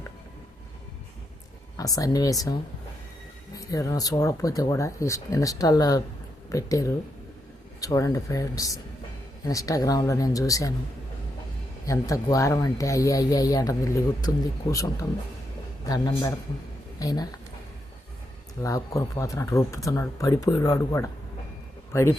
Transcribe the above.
ఆ సన్నివేశం మీరు ఎవరైనా చూడకపోతే కూడా ఇన్స్టాలో పెట్టారు, చూడండి ఫ్రెండ్స్. ఇన్స్టాగ్రామ్లో నేను చూశాను. ఎంత ఘోరం అంటే అయ్యా అయ్యా అయ్యా అంటుంది, లెగుతుంది, కూర్చుంటుంది, దండం పెడుతుంది. అయినా లాక్కొని పోతున్నాడు, రొప్పుతున్నాడు, పడిపోయాడు వాడు కూడా పడి.